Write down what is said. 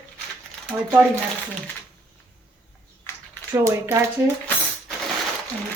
હવે તળી નાખશું. જો, એક આ છે અને.